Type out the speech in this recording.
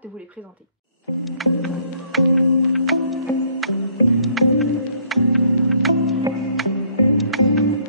De vous les présenter.